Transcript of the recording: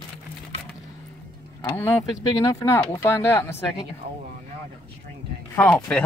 I don't know if it's big enough or not. We'll find out in a second. Hold on, now I got the string tangled. Oh, Phil.